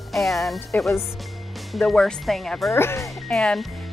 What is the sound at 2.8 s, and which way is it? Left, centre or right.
Speech, left.